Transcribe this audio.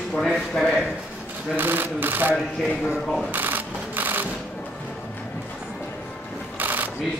Bonet Cabet, President of the Spanish Chamber of Commerce. Ms.